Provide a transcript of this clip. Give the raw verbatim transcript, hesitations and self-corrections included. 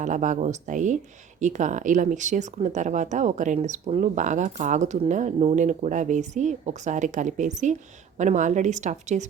బాగా వస్తాయి. ఇక ఇలా మిక్స్ చేసుకున్న తర్వాత ఒక రెండు స్పూన్లు బాగా కాగుతున్న నూనెను కూడా వేసి ఒకసారి కలిపేసి మనం ఆల్రెడీ స్టఫ్ చేసి.